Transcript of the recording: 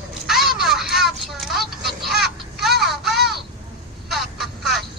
I know how to make the cat go away, said the first.